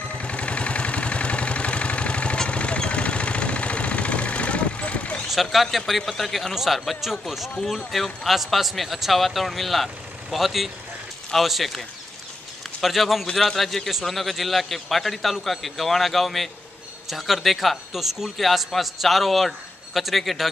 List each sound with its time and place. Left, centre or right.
0.1 s a sound: left
5.3 s a man's voice: centre
12.8 s a man's voice: centre